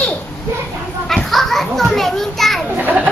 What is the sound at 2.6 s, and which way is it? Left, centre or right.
Children playing, right.